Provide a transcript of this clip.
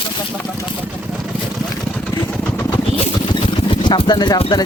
সাবধানে সাবধানে।